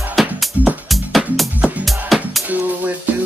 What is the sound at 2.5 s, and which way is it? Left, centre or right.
Music, right.